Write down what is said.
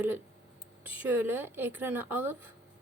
Şöyle ekrana alıp.